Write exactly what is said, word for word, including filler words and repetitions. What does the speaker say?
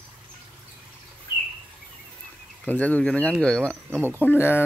Con dẽ giun kia nó nhát người các bạn. Có một con.